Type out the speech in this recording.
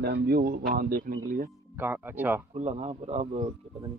Dam view वहाँ देखने के लिए। कहाँ? अच्छा। खुला था, पर अब क्या पता नहीं।